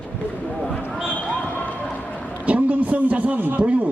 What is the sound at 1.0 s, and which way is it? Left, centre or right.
Basketball bounce, left.